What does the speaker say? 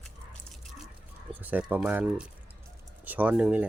ก็ใส่ประมาณช้อนหนึ่งนี่แหละ